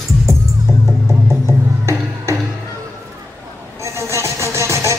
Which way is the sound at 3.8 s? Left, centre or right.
Right.